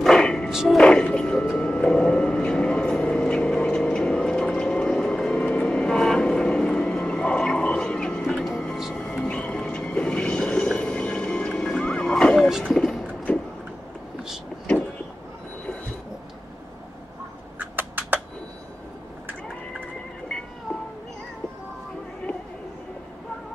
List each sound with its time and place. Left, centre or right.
0.0 s a sound: centre
0.5 s speech: centre
0.7 s music: centre
1.6 s vehicle: centre
8.9 s music: centre
12.6 s boat: centre
17.6 s a sound: right